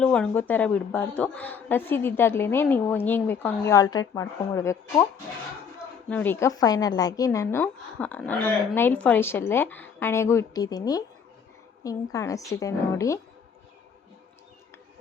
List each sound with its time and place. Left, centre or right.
0.0 s speech: centre
6.1 s speech: centre